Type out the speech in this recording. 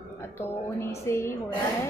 तो उन्हीं से ही हो रहा है।